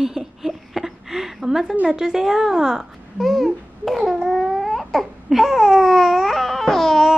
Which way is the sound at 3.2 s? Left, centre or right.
Centre.